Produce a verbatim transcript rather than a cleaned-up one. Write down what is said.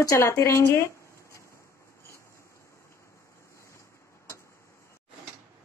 चलाते रहेंगे।